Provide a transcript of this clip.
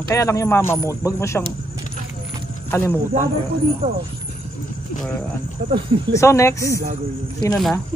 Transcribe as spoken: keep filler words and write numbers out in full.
Kaya lang yung mama mo, wag mo siyang kalimutan or ano. Or ano. So next, sino na?